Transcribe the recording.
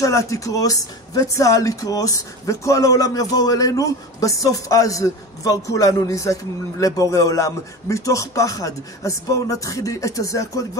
תקרוס וצה"ל יקרוס וכל העולם יבואו אלינו, בסוף אז כבר כולנו נזעק לבורא עולם מתוך פחד. אז בואו נתחיל את הזעקות כבר.